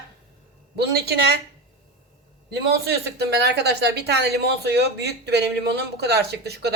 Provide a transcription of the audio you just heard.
Bunun içine limon suyu sıktım ben arkadaşlar. Bir tane limon suyu. Büyüktü benim limonum. Bu kadar çıktı. Şu kadar.